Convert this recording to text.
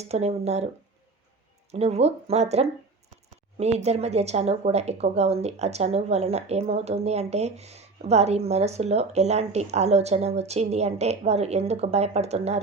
చేస్తూనే ఉన్నారు. నువ్వు మాత్రం మీ ఇద్దరి మధ్య చనువు కూడా ఎక్కువగా ఉంది. ఆ చనువు వలన ఏమవుతుంది అంటే వారి మనసులో ఎలాంటి ఆలోచన వచ్చింది అంటే వారు ఎందుకు భయపడుతున్నారు?